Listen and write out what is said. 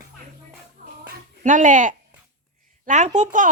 นั่นแหละ ล้างปุ๊บก็